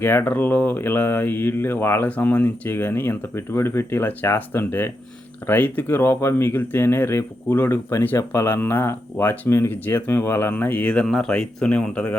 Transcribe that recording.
గేటర్లు ఇలా వీళ్ళు వాళ్ళకి సంబంధించే కానీ ఇంత పెట్టుబడి పెట్టి ఇలా చేస్తుంటే రైతుకి రూపాయి మిగిలితేనే రేపు కూలోడికి పని చెప్పాలన్నా, వాచ్మెన్కి జీతం ఇవ్వాలన్నా ఏదన్నా రైతుతోనే ఉంటుంది.